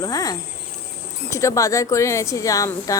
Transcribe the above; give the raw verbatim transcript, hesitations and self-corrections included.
হ্যাঁ, কিছুটা বাজার করে এনেছি যে আমটা।